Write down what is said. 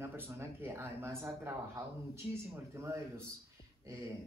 Una persona que además ha trabajado muchísimo el tema de los